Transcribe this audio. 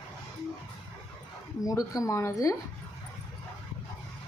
முடுக்கமானது.